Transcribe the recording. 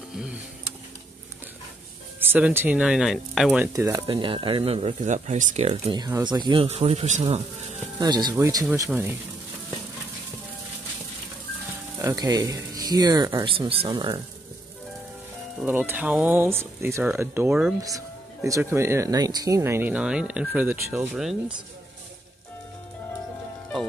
$17.99. I went through that vignette, I remember, because that price scared me. I was like, you know, 40% off. That's just way too much money. Okay, here are some summer little towels. These are Adorbs. These are coming in at $19.99, and for the children's,